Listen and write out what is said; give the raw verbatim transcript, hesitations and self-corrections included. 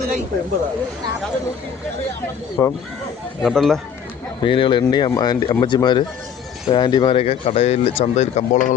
അപ്പം കണ്ടല്ലേ, മീനുകൾ എണ്ണി അമ്മ ആൻറ്റി അമ്മച്ചിമാർ ആൻറ്റിമാരെയൊക്കെ കടയിൽ ചന്തയിൽ കമ്പോളങ്ങൾ.